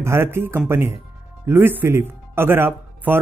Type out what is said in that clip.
भारत की कंपनी है। Louis Philip, अगर आप